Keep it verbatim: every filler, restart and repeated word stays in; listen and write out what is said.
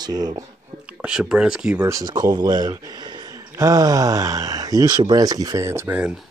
Shabranskyy versus Kovalev. Ah, you Shabranskyy fans, man.